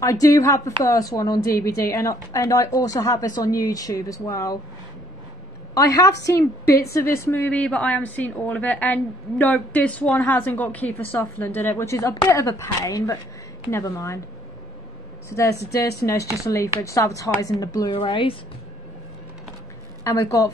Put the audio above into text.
I do have the first one on DVD, and I also have this on YouTube as well. I have seen bits of this movie, but I haven't seen all of it. And no, this one hasn't got Kiefer Sutherland in it, which is a bit of a pain, but never mind. So there's the disc, and there's just a leaflet just advertising the Blu-rays. And we've got